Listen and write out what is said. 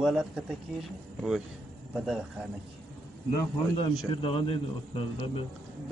حالت کته کېږي په دغه خانه کې. دا خو هم د امپیر دغه دی، د استاد.